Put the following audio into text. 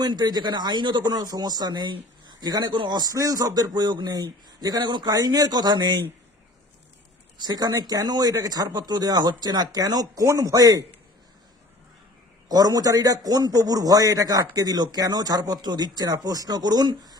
যেখানে আইনত কোনো সমস্যা নেই, যেখানে কোনো অশ্লীল শব্দের প্রয়োগ নেই, যেখানে কোনো ক্রাইমের কথা নেই, সেখানে কেন এটাকে ছাড়পত্র দেওয়া হচ্ছে না? কেন, কোন ভয়ে কর্মচারীরা কোন প্রভুর ভয়ে এটাকে আটকে দিল? কেন ছাড়পত্র দিচ্ছে না? প্রশ্ন করুন।